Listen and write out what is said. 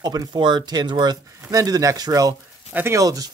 Open 4 tins worth, and then do the next row. I think it'll just